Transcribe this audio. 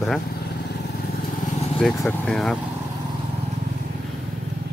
है, देख सकते हैं आप।